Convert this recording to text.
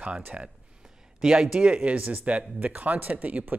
Content. The idea is that the content that you put